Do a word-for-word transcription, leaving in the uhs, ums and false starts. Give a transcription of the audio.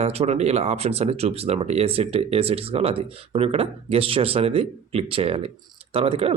చూడండి, ఇలా ఆప్షన్స్ అనేది చూపిస్తుంది అనమాట. ఏ సెట్ ఏ సెట్టింగ్స్ కావాలో అది మనం ఇక్కడ గెస్చర్స్ అనేది క్లిక్ చేయాలి. తర్వాత ఇక్కడ.